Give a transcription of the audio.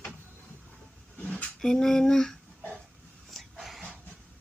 Ayun na, ayun na.